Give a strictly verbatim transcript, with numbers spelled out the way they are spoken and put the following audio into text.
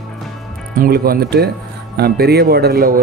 உங்களுக்கு வந்துட்டு பெரிய பார்டரில் ஒரு.